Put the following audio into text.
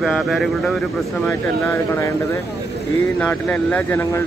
വ്യാപാരികളുടെ ഒരു പ്രശ്നമായിട്ടല്ല കാണേണ്ടത്. ഈ നാട്ടിലെ എല്ലാ ജനങ്ങളുടെ.